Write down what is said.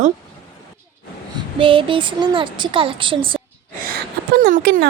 ബേബീസിന് നിറച്ച് കളക്ഷൻസ്. അപ്പം നമുക്ക്.